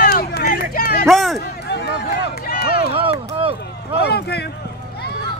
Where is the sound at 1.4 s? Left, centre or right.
Left.